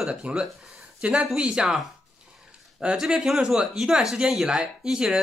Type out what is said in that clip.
的评论，简单读一下啊。这篇评论说，一段时间以来，一些人。